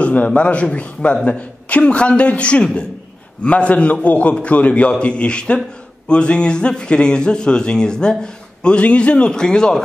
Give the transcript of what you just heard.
Mana shu hikmatni kim qanday tushundi? Matnni o'qib, ko'rib yoki eshitib, o'zingizni fikringizni, so'zingizni, o'zingizni nutqingiz orqali.